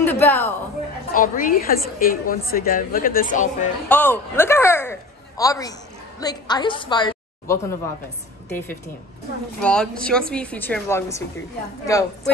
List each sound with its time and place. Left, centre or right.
0.0 s a man's voice: centre
1.1 s a woman's voice: left
3.9 s a woman's voice: centre